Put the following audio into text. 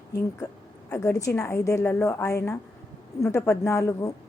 ఇంకా గడిచిన ఐదేళ్లలో ఆయన 114.